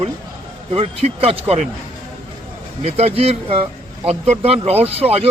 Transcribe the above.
এবারে ঠিক কাজ করেননি। নেতাজির অন্তর্ধান রহস্য আজও।